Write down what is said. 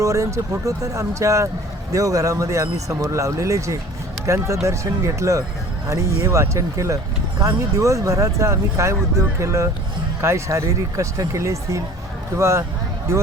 यांचे फोटो तर आमच्या देवघरामध्ये आम्ही समोर लावलेलेच आहे. त्यांचं दर्शन घेतलं आणि हे वाचन केलं का आम्ही दिवसभराचं आम्ही काय उद्योग केलं, काय शारीरिक कष्ट केले असतील किंवा दिवस.